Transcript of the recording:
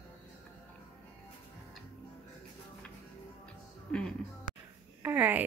Alright.